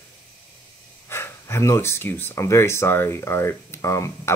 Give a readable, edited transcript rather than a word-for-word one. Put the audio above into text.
I have no excuse. I'm very sorry. All right. I